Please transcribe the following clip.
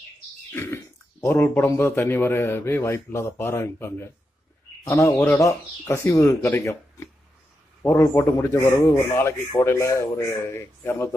Borewell போடும்போது தண்ணி வரவே வாய்ப்பு இல்லாத பாறை அமைப்பாங்க. ஆனால் ஒரு இடம் கசிவு கிடைக்கும். போர்வெல் போட்டு முடித்த பிறகு ஒரு நாளைக்கு கோடையில் ஒரு 200.